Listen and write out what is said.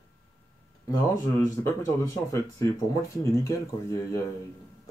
Non, je sais pas quoi dire dessus en fait. Pour moi, le film est nickel, quoi.